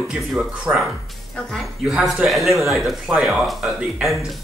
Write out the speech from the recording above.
Give you a crown. Okay. You have to eliminate the player at the end.